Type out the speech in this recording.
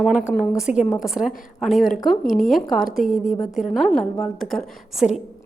வணக்கம், நான் உங்கள் சிகியம்மா பேசுகிறேன். அனைவருக்கும் இனிய கார்த்திகை தீப திருநாள் நல்வாழ்த்துக்கள். சரி.